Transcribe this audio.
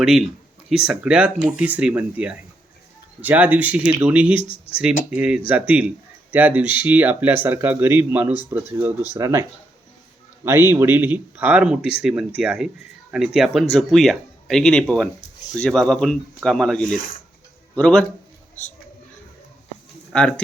वडील ही सगळ्यात मोठी श्रीमंती आहे. ज्या दिवशी हे दोन्हीही हे जातील, त्या दिवशी आपल्यासारखा गरीब माणूस पृथ्वीवर दुसरा नाही. आई वडील ही फार मोठी श्रीमंती आहे आणि ती आपण जपूया, आहे की नाही पवन? तुझे बाबा पण कामाला गेलेत, बरोबर? आर्थिक.